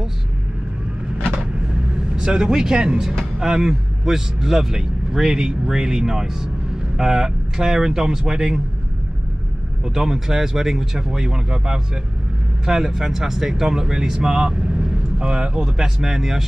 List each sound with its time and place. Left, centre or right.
2.1 s speech: centre
9.8 s speech: centre